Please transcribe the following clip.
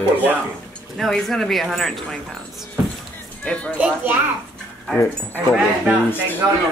No, he's going to be 120 pounds. If we're lucky. Yeah. I read about they go to